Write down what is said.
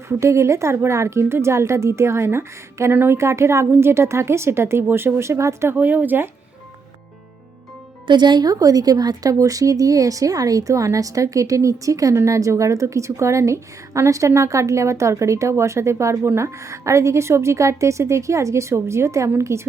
ফুটে গেলে তারপর আর কিন্তু জালটা দিতে হয় না, কেননা ওই কাঠের আগুন যেটা থাকে সেটাতেই বসে বসে ভাতটা হয়েও যায়। তো যাই হোক, ওদিকে ভাতটা বসিয়ে দিয়ে এসে আর এই তো আনাজটাও কেটে নিচ্ছি, কেননা জোগাড়ও তো কিছু করা নেই, আনাজটা না কাটলে আবার তরকারিটাও বসাতে পারবো না। আর এদিকে সবজি কাটতে এসে দেখি আজকে সবজিও তেমন কিছু।